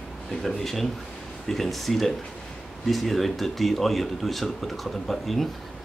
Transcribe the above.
Examination, you can see that this ear is very dirty. All you have to do is just put the cotton bud in.